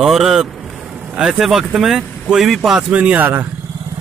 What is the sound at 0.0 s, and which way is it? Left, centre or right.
Speech, centre.